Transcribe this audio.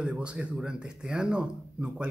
De vocês durante este ano, no qual.